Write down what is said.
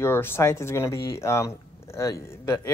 Your site is going to be the